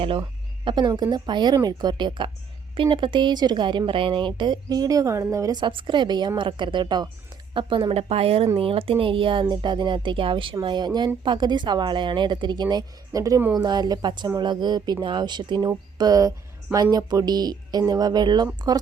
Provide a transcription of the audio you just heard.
Hello, അപ്പോൾ നമുക്കിന്ന് പയർ മെഴുക്കുവരട്ടി വെക്കാം. പിന്നെ പ്രത്യേകിച്ചൊരു കാര്യം പറയാനായിട്ട് വീഡിയോ കാണുന്നവർ സബ്സ്ക്രൈബ് ചെയ്യാൻ മറക്കരുത് കേട്ടോ. അപ്പോൾ നമ്മുടെ പയർ നീളത്തിന് അരിയുക. എന്നിട്ട് അതിനകത്തേക്ക് ആവശ്യമായ ഞാൻ പകുതി സവാളയാണ് എടുത്തിരിക്കുന്നത്. എന്നിട്ടൊരു 3-4 പച്ചമുളക്, പിന്നെ ആവശ്യത്തിന് ഉപ്പ്, മഞ്ഞൾപ്പൊടി എന്നിവ, വെള്ളം.